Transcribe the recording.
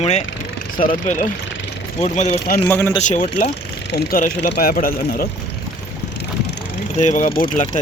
त्यामुळे सर्वात पहिलं बोटमध्ये बसणार आणि मग नंतर शेवटला ओंकारेश्वरला पाया पडायला जाणार आहोत. आता हे बघा, बोट लागतात.